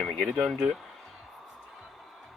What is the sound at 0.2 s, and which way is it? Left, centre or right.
Speech, right.